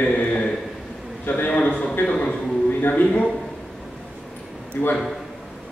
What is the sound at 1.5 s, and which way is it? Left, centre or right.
A man's voice, left.